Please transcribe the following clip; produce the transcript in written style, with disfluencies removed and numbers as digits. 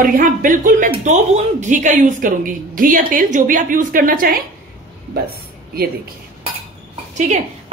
और यहाँ बिल्कुल मैं 2 बूंद घी का यूज करूंगी, घी या तेल जो भी आप यूज करना चाहें। बस ये देखिए, ठीक है।